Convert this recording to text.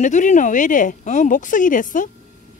너네 둘이는 왜 이래? 목석이 됐어?